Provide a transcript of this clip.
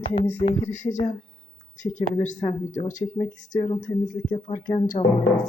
Temizliğe girişeceğim. Çekebilirsem video çekmek istiyorum temizlik yaparken camları.